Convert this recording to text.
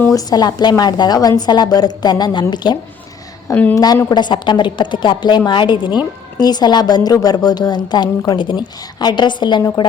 3 ಸಲ ಅಪ್ಲೈ ಮಾಡಿದಾಗ ಒಂದು ಸಲ ಬರುತ್ತೆ ಅನ್ನೋ ನಂಬಿಕೆ. ನಾನು ಕೂಡ ಸೆಪ್ಟೆಂಬರ್ 20ಕ್ಕೆ ಅಪ್ಲೈ ಮಾಡಿದ್ದೀನಿ. ಈ ಸಲ ಬಂದರೂ ಬರ್ಬೋದು ಅಂತ ಅಂದ್ಕೊಂಡಿದ್ದೀನಿ. ಅಡ್ರೆಸ್ ಎಲ್ಲನೂ ಕೂಡ.